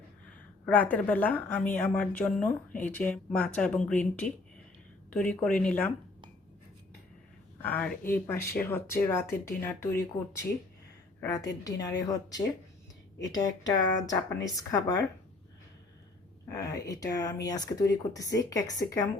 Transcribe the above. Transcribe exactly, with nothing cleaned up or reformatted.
রাতের বেলা আমি আমার জন্য এই যে মাচা এবং গ্রিন টি তৈরি করে নিলাম। আর এই পাশে হচ্ছে রাতের ডিনার তৈরি করছি। রাতের ডিনারে হচ্ছে এটা একটা জাপানিজ খাবার, এটা আমি আজকে তৈরি করতেছি ক্যাপসিকাম।